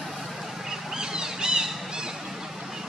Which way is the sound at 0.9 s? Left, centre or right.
Centre.